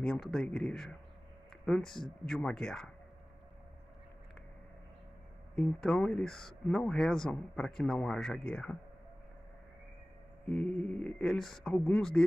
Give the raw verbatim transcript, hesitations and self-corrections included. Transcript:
Da igreja, antes de uma guerra. Então eles não rezam para que não haja guerra. E eles, alguns deles.